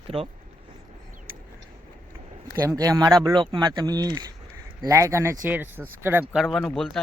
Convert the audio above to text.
મિત્રો, કેમ કે અમારા બ્લોગમાં તમે લાઈક અને શેર, સબસ્ક્રાઈબ કરવાનું ભૂલતા.